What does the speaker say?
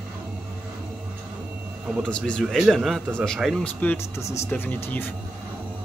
Aber das Visuelle, ne, das Erscheinungsbild, das ist definitiv.